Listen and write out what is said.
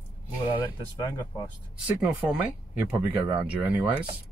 Will I let this van go past? Signal for me. He'll probably go round you anyways.